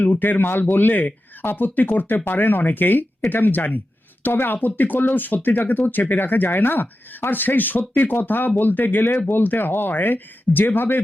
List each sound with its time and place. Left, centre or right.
0.0 s speech: left